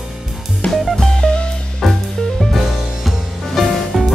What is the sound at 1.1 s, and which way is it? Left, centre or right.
Music, left.